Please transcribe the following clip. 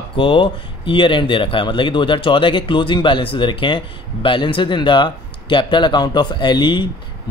आपको year and they रखा है, मतलब कि 2014 के क्लोजिंग बैलेंसेस दे रखे हैं। Balances in the capital account of Ali.